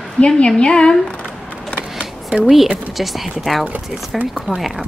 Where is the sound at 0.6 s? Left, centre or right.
Left.